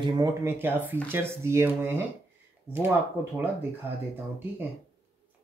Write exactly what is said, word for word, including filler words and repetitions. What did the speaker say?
Remote में क्या features दिए हुए हैं वो आपको थोड़ा दिखा देता हूँ, ठीक है।